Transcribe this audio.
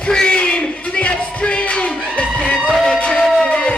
Scream to the extreme. Let's dance in a trance.